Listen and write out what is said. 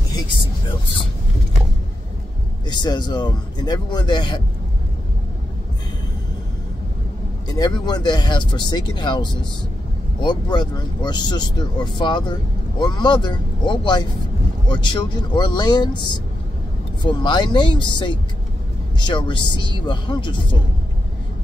Hate seatbelts. It says, and everyone that has forsaken houses, or brethren, or sister, or father, or mother, or wife, or children, or lands, for my name's sake, shall receive a hundredfold,